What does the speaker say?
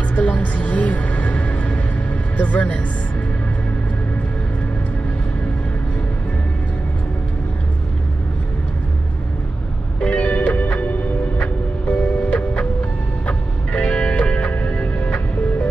Belong to you, the runners.